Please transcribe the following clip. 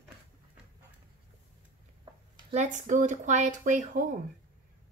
Let's go the quiet way home.